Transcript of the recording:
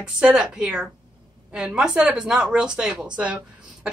Setup here, and my setup is not real stable, so I